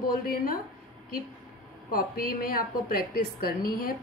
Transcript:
बोल रही हूँ ना कि कॉपी में आपको प्रैक्टिस करनी है।